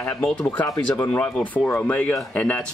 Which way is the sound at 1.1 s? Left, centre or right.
Centre.